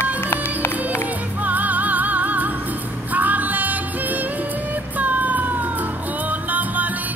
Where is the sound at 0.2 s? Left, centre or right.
Left.